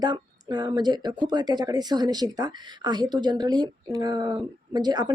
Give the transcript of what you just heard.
म्हणजे खूप त्याच्याकडे सहनशीलता आहे. तो जनरली म्हणजे आपण.